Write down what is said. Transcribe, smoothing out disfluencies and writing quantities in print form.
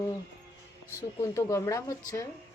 સુકૂન તો ગામડામાં જ છે.